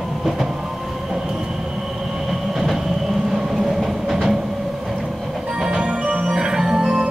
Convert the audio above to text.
(no speech)